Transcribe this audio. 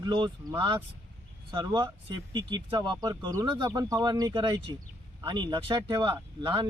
Gloves, mask, सर्व safety किटचा वापर करूनच आपण फवारणी करायची. आणि लक्षात ठेवा, लहान.